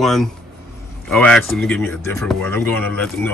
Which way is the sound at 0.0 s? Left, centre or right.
Centre.